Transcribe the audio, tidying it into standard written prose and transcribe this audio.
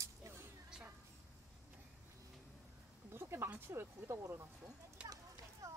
무섭게 망치를 왜 거기다 걸어놨어?